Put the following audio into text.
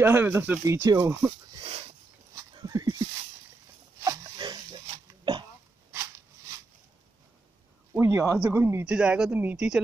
यार मैं सबसे पीछे हूँ। वो यहाँ से कोई नीचे जाएगा तो नीचे ही चला।